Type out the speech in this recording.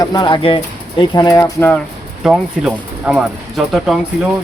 আপনার আগে এইখানে আপনার টং ছিল, আমার যত টং ছিল।